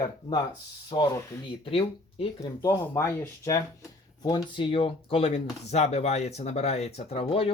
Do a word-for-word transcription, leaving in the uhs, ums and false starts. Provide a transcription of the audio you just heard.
На сорок літрів. І, крім того, має ще функцію, коли він забивається, набирається травою.